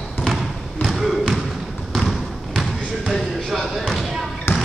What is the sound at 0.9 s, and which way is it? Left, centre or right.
Trickle, centre.